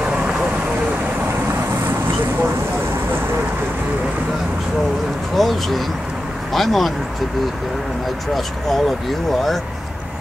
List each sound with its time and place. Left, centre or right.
0.0 s vehicle: centre
5.3 s a sound: centre
6.5 s speech: centre